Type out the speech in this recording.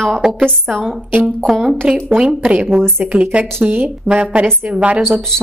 A opção Encontre um Emprego. Você clica aqui, vai aparecer várias opções.